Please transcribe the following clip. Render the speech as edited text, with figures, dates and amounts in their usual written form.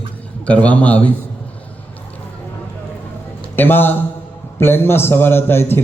કરવામાં આવી. એમાં પ્લેનમાં સવાર હતા અહીંથી.